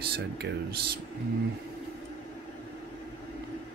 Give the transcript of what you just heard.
Said goes.